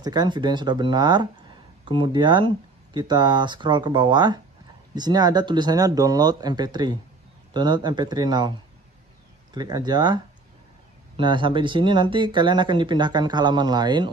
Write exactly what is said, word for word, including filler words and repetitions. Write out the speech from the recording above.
Pastikan videonya sudah benar. Kemudian kita scroll ke bawah. Di sini ada tulisannya download M P tiga. Download M P tiga now. Klik aja. Nah, sampai di sini nanti kalian akan dipindahkan ke halaman lain.